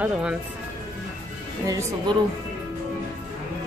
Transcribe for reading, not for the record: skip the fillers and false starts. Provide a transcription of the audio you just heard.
Other ones. And they're just a little.